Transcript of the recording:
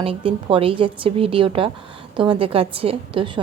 অনেকদিন পরেই যাচ্ছে ভিডিওটা তোমাদের কাছে। তো।